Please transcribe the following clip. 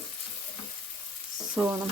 Soğanım.